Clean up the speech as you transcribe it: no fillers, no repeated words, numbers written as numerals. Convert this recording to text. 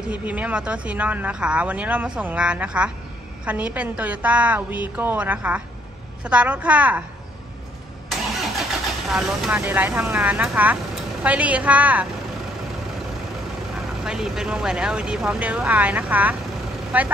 ทีพรีเมียมมอเตอร์ซีนอนนะคะ วันนี้เรามาส่งงานนะคะ คันนี้เป็น Toyota Vigo นะคะ สตาร์ทรถค่ะ สตาร์ทรถมา daylight ทำงานนะคะ ไฟหรี่ค่ะ ไฟหรี่เป็นวงแหวน LED พร้อม Devil Eye นะคะ ไฟ